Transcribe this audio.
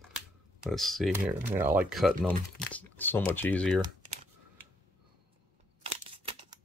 Let's see here. Yeah, I like cutting them. It's so much easier.